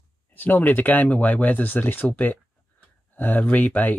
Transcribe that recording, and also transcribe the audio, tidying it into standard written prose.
It's normally the Gameaway where there's a little bit rebate.